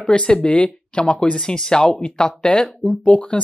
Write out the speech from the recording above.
Perceber que é uma coisa essencial e tá até um pouco.